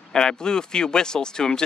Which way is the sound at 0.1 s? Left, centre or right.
Centre.